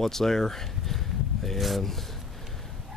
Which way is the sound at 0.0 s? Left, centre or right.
Centre.